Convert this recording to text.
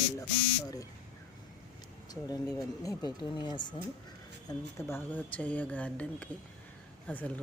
Yellow, sorry. చూడండి, ఇవన్నీ petunias ఎంత బాగా వచ్చాయో గార్డెన్కి అసలు.